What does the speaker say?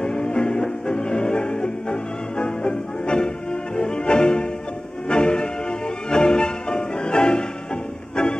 (no speech)